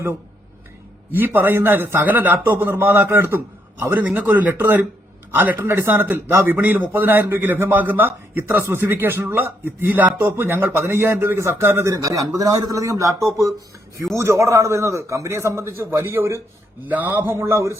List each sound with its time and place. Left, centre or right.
1.1 s a man's voice: right
11.9 s a man's voice: right
16.8 s a man's voice: right